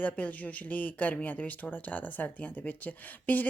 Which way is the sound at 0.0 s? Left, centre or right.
Left.